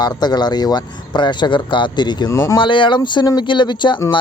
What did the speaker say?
വാർത്തകൾ അറിയുവാൻ പ്രേക്ഷകർ കാത്തിരിക്കുന്നു. മലയാളം സിനിമയ്ക്ക് ലഭിച്ച